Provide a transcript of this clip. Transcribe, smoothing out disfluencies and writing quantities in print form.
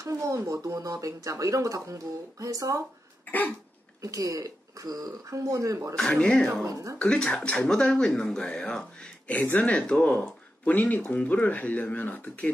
학문 뭐 논어, 맹자 뭐 이런 거 다 공부해서 이렇게 그 학문을 뭐를 아니에요. 했나? 그게 잘못 알고 있는 거예요. 예전에도 본인이 공부를 하려면 어떻게